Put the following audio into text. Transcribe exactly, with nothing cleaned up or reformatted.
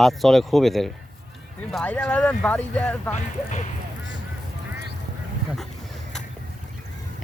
কাজ চলে খুব এদের। তুমি বাইরে বাড়ি যায় বাড়ি।